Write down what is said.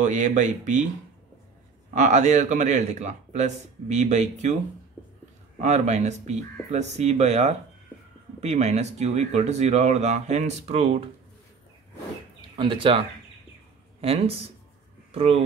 A by P அதே இருக்க மாதிரி எழுதிக்கலாம், plus B by Q R minus P plus C by R P minus Q equal to 0. அவ்வளோதான். Hence proved. வந்துச்சா? Hence proved.